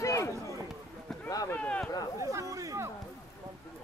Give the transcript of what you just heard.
Bravo, bravo.